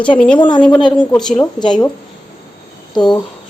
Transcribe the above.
আমি নেবো না নেবো না এরকম করছিল। যাই হোক, তো।